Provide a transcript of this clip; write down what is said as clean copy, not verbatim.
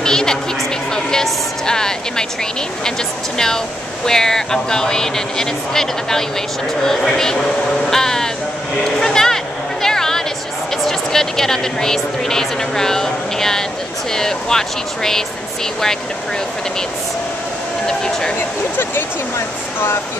Me, that keeps me focused in my training and just to know where I'm going, and it's a good evaluation tool for me. From there on, it's just good to get up and race 3 days in a row and to watch each race and see where I could improve for the meets in the future. You took 18 months off.